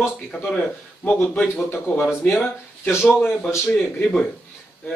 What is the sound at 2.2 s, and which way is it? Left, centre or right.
Speech, left.